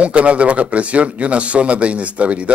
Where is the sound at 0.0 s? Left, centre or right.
Right.